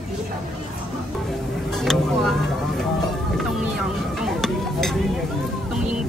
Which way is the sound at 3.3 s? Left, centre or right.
Centre.